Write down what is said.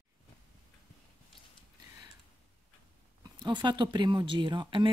Ho fatto primo giro e mi